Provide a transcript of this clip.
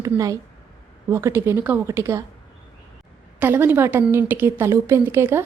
ఒకటి వెనుక ఒకటిగా. తలవని వాటన్నింటికీ తలూపేందుకేగా.